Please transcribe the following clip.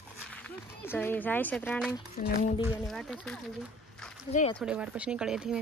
તો એ જાય છે ત્રણે અને હું દિવ્યાની વાટે છું. હજી જઈએ, થોડી વાર પછી નીકળીએ ધીમે.